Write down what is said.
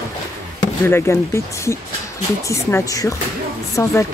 De la gamme Betty's Nature, sans alcool.